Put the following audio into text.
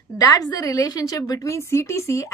That's the relationship between CTC